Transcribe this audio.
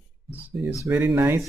So it's very nice.